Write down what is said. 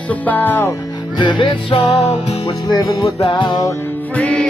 About living strong, what's living without free.